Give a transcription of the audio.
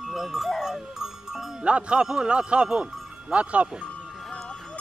لا تخافون، لا تخافون، لا تخافون.